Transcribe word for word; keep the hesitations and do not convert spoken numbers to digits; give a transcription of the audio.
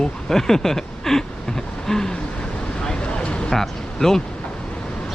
ครับ ลุง